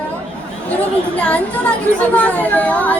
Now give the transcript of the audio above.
여러분 근데 안전하게 잡으셔야 돼요.